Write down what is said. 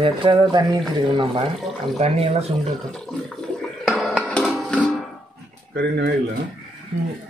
Extra தான் தண்ணி ஊற்றிருக்கோம் நம்ம. அந்த தண்ணியெல்லாம் சுண்டுட்டோம். கறி இல்லை. ம்.